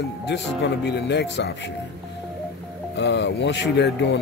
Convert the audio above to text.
This is going to be the next option. Once you're there doing